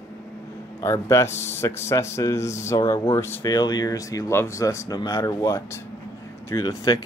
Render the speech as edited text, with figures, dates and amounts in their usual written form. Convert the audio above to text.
Our best successes or our worst failures, he loves us no matter what, through the thick